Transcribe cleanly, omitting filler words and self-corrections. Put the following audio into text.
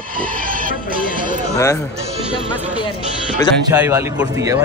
एकदम मस्त पेयर है। शहंशाही वाली कुर्सी है भाई।